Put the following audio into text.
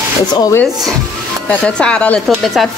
It's always better to add a little bit at